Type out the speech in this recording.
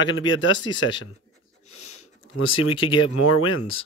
Going to be a dusty session. Let's see if we could get more wins.